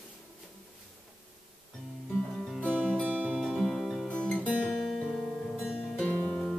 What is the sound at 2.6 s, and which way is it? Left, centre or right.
Music, right.